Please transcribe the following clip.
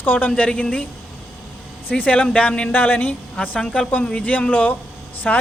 కోవడం జరిగింది. శ్రీశైలం డ్యామ్ నిండాలని ఆ సంకల్పం విజయంలో.